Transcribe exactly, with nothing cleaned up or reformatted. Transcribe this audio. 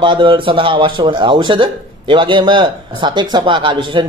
ආබාධ වලට සඳහා අවශ්‍ය වන ඖෂධ, ඒ වගේම සතෙක් සපා කාලා විශේෂයෙන්.